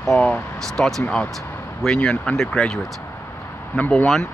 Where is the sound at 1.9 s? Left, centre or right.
Centre.